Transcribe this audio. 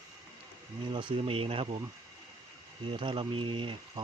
นี่เราซื้อมาเองนะครับผม คือถ้าเรามีของ